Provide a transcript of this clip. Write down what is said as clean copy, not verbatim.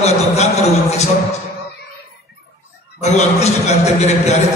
तो क्या करूंगा केशव? भगवान कृष्ण कहते मेरे प्यारे।